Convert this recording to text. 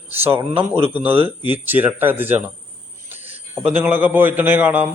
സ്വർണം ഉരുക്കുന്നത് ഈ ചിരട്ട കത്തിച്ചാണ്. അപ്പം നിങ്ങളൊക്കെ പോയിട്ടുണ്ടെങ്കിൽ കാണാം.